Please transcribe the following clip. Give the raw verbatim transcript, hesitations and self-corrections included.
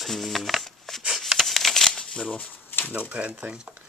Panini little notepad thing.